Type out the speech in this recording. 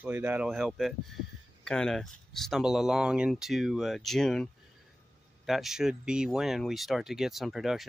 Hopefully that'll help it kind of stumble along into June. That should be when we start to get some production.